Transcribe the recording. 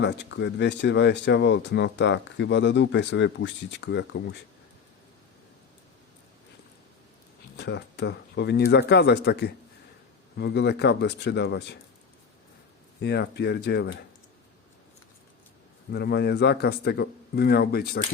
Kurwa, 220 V, no tak, chyba do dupy sobie puścić, kurwa, komuś. To powinni zakazać takie w ogóle kable sprzedawać. Ja pierdzielę. Normalnie zakaz tego by miał być taki.